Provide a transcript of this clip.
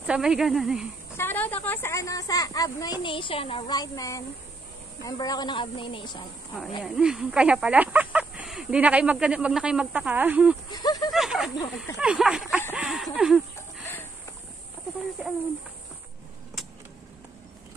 Sabay ganun eh. Shoutout ako sa ano, sa Abnoy Nation. Alright, man. Member ako ng Abnoy Nation. Oh, ayan. Kaya pala. Hindi na kayo mag na kayo magtaka. Ito pala si Alon.